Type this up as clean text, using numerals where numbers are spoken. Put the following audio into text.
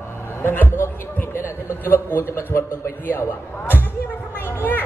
ถ้างั้นมึงก็คิดผิดแล้วแหละที่มึงคิดว่ากูจะมาชวนมึงไปเที่ยวอ่ะ แล้วพี่มาทำไมเนี่ย